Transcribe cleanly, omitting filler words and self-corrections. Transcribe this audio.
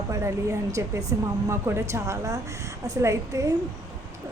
కాపాడాలి అని చెప్పేసి మా అమ్మ కూడా చాలా అసలు అయితే.